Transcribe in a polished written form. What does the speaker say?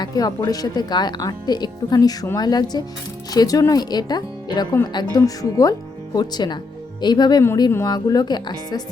একে অপরের সাথে গায়ে আঁটতে একটুখানি সময় লাগছে, সেজন্যই এটা এরকম একদম সুগোল হচ্ছে না। এইভাবে মুড়ির মোয়াগুলোকে আস্তে আস্তে।